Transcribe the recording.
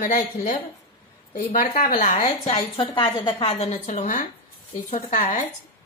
राखि लेब। तऽ ई बड़का वाला अछि आ ई छोटका जे देखा देने छलहुँ हेँ, ई छोटका अछि।